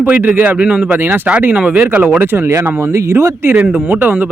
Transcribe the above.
போயிட்டு இருக்கு அப்படின்னு வந்து பார்த்தீங்கன்னா, ஸ்டார்டிங் நம்ம வேர்க்கடலை உடைச்சோம் இல்லையா, நம்ம வந்து 22 மூட்டை வந்து.